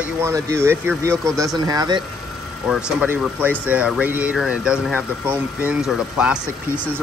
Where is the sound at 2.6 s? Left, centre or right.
Centre.